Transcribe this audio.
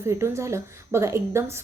फेटून झालं बघा, एकदम.